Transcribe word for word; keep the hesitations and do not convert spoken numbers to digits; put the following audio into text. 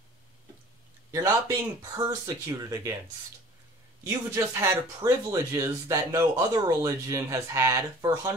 You're not being persecuted against. You've just had privileges that no other religion has had for hundreds.